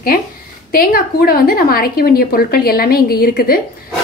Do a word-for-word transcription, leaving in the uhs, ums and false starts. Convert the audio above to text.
தேங்காய் கூட வந்து நம்ம அரைக்க வேண்டிய பொருட்கள் எல்லாமே இங்கே இருக்குது.